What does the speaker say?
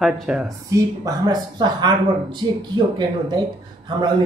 सीप हमरा सबसँ हार्डवर्क जे केओ केहनो दैत हमरा ओहिमे।